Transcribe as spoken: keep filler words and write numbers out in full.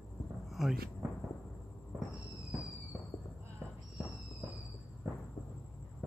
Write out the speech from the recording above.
Oi.